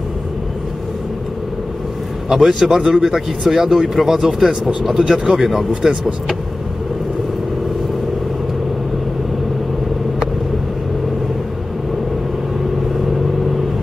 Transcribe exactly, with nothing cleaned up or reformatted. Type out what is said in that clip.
Albo jeszcze bardzo lubię takich, co jadą i prowadzą w ten sposób. A to dziadkowie na ogół w ten sposób.